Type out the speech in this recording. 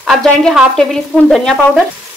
अब जाएंगे half table spoon धनिया पाउडर।